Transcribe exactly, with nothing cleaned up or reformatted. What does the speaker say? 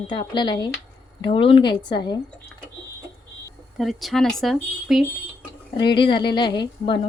तर आपल्याला हे ढवळून घ्यायचं आहे. तर छान असं पीठ रेडी झालेलं आहे बनवून.